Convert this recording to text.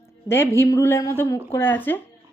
দে ভীমরুলের মতো মুখ করে আছে।